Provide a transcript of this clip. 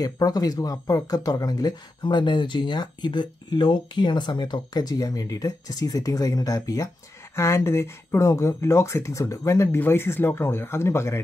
എപ്പോഴൊക്കെ ഫേസ്ബുക്ക് അപ്പോഴൊക്കെ തുറക്കണമെങ്കിൽ നമ്മൾ എന്താണെന്ന് വെച്ച് കഴിഞ്ഞാൽ ഇത് ലോക്ക് ചെയ്യണ സമയത്തൊക്കെ ചെയ്യാൻ വേണ്ടിയിട്ട് ജസ്റ്റ് ഈ സെറ്റിങ്സ് ഐക്കൺ ടാപ്പ് ചെയ്യുക. ആൻഡ് ഇത് ഇപ്പോൾ നമുക്ക് ലോക്ക് സെറ്റിങ്സ് ഉണ്ട്. When the device is locked ആണ്, അതിന് പകരമായിട്ട്.